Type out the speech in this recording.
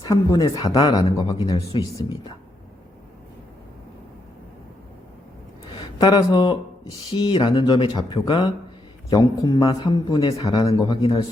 3분의 4다라는 거 확인할 수 있습니다. 따라서 C라는 점의 좌표가 0, 3분의 4라는 거 확인할 수